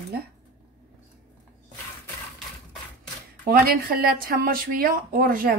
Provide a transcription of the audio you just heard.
الله. وغادي نخليها تحمر شوية ونرجع.